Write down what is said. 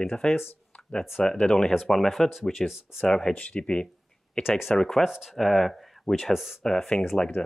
Interface that only has one method, which is serveHTTP. It takes a request, which has things like the